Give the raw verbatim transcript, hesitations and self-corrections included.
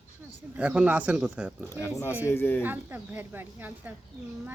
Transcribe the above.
এখন আছেন কোথায় আপনারা? এখন আছি এই যে আলতাফ ভাইয়ের বাড়ি, আলতাফ।